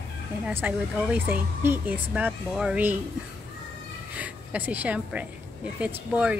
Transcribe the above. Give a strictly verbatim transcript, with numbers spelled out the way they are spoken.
And as I would always say, he is not boring. Kasi syempre, if it's boring,